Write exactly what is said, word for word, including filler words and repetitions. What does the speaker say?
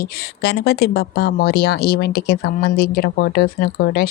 గణపతి బప్పా మోరియా ఈవెంట్కి సంబంధించిన ఫొటోస్ను కూడా.